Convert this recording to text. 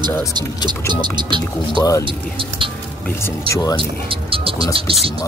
Ndaski chapo choma pilipili kumbali. Bills ni chwani, hakuna spesi.